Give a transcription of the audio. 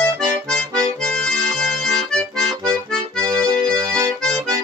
(no speech)